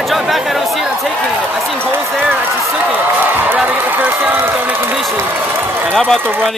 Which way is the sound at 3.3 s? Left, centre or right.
Right.